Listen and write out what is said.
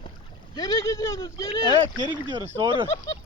Geri gidiyoruz, geri. Evet, geri gidiyoruz, doğru.